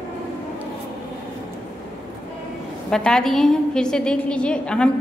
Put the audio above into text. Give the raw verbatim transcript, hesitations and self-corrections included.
बता दिए हैं, फिर से देख लीजिए। अहम।